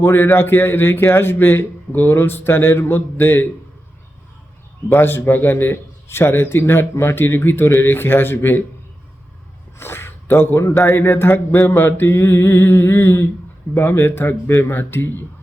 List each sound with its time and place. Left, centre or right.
0.0 s a man's voice: left
4.9 s a man's voice: left
9.7 s a man's voice: left
11.8 s a man's voice: left